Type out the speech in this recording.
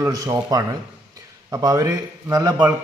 ഒരു ഷോപ്പാണ്. അപ്പോൾ അവർ നല്ല ബൾക്ക്.